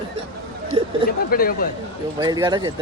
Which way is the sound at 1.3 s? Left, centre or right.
Left.